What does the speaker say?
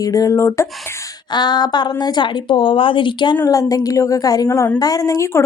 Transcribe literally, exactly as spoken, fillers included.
വീടുകളിലോട്ട് പറന്ന് ചാടി പോവാതിരിക്കാനുള്ള എന്തെങ്കിലുമൊക്കെ കാര്യങ്ങളുണ്ടായിരുന്നെങ്കിൽ.